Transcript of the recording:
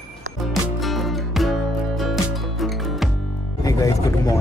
Hey guys, good morning.